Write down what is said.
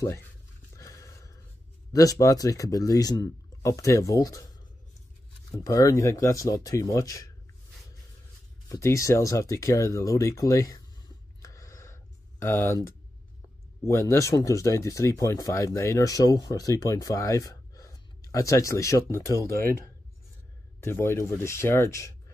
This battery could be losing up to a volt in power, and you think that's not too much, but these cells have to carry the load equally, and when this one goes down to 3.59 or so, or 3.5, that's actually shutting the tool down to avoid over discharge.